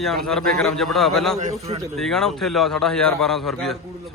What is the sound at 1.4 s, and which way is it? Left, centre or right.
Speech, centre.